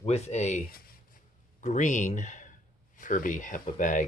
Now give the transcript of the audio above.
With a green Kirby HEPA bag.